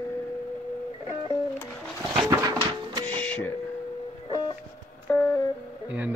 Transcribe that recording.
Shit. And